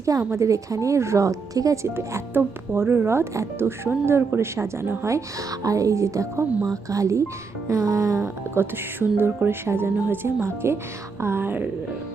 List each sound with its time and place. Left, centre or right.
0.3 s speech: right